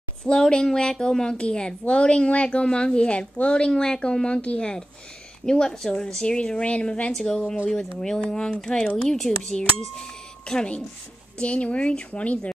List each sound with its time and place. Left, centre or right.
0.2 s a woman's voice: left
7.1 s a woman's voice: centre
8.9 s speech: centre
9.5 s a sound: centre
11.3 s speech: left